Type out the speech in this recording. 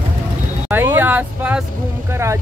भाई आसपास घूम कर आ।